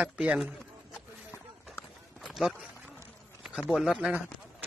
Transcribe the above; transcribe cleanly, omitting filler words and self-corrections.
เปลี่ยน รถ ขบวนรถแล้วนะครับ